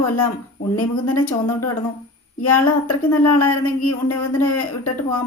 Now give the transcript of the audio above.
കൊല്ലം ഉണ്ണി മുകുന്ദനെ ചുവന്നുകൊണ്ട് കിടന്നു. ഇയാൾ അത്രയ്ക്ക് നല്ല ആളായിരുന്നെങ്കിൽ ഉണ്ണി മുകുന്ദനെ വിട്ടിട്ട് പോകാൻ.